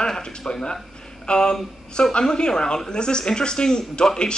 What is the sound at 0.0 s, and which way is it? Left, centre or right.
Speech, left.